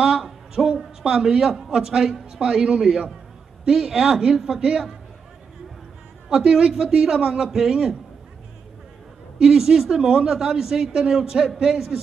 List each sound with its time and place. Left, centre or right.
0.0 s a sound: centre
1.8 s a man's voice: centre
6.2 s a woman's voice: centre
9.4 s a man's voice: centre